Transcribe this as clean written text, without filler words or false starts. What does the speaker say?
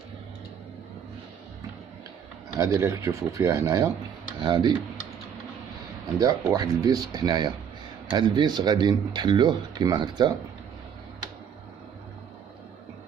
هذه اللي تشوفوا فيها هنايا، هذه عندها واحد ال vis هنايا. هذا ال vis غادي تحلوه كيما هكذا.